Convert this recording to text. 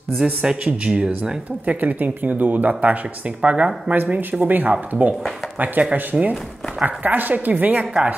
17 dias, né? Então tem aquele tempinho da taxa que você tem que pagar, mas bem, chegou bem rápido. Bom, aqui a caixinha, a caixa que vem a caixa.